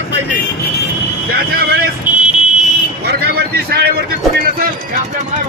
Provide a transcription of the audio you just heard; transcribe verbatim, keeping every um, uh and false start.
पाहिजे. ज्या ज्या वेळेस वर्गावरती, शाळेवरती कुणी नसेल, हे आपल्या माय.